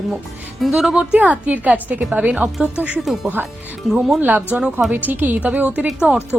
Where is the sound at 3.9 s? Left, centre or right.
Centre.